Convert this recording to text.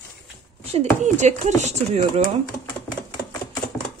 Şimdi iyice karıştırıyorum.